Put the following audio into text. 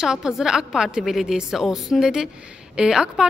Şalpazarı AK Parti Belediyesi olsun dedi. AK Parti